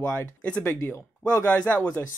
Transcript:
It's a big deal. Well, guys, that was a